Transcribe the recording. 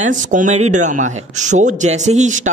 Comedy drama है। Show जैसे ही।